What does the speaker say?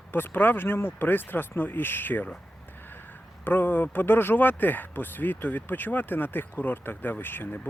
По-справжньому пристрасно і щиро. Подорожувати по світу, відпочивати на тих курортах, де ви ще не були.